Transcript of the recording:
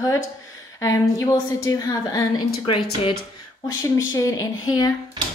Hood. You also do have an integrated washing machine in here.